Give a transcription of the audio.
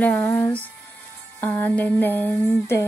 And then.